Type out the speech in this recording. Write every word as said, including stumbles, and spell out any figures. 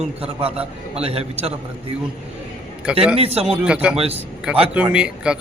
खरं पाहता मला ह्या विचारापर्यंत येऊन काका- त्यांनी समोर येऊन काका- थांबायस भाग काका तुम्ही काका.